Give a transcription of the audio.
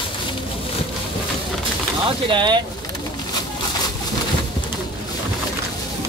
好起来。